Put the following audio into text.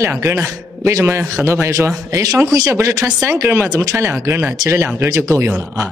两根呢？为什么很多朋友说，哎，双控线不是穿3根吗？怎么穿2根呢？其实2根就够用了啊。